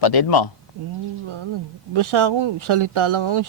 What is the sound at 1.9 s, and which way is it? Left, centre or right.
Speech, right.